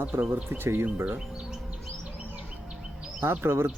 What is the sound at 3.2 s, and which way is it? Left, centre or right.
Speech, right.